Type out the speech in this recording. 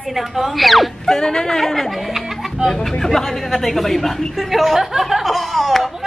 Sinakongga. Bakit nakatay ka ba iba? Oo.